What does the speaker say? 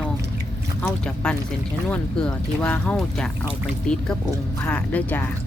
อง เฮาจะปั้นเส้นชนวนเพื่อที่ว่าเฮาจะเอาไปติดกับองค์พระเด้อจ้า